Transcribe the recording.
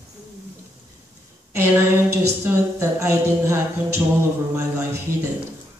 And I understood that I didn't have control over my life, he did.